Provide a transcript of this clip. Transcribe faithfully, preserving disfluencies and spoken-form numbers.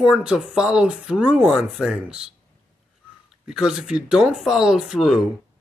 Important to follow through on things, because if you don't follow through,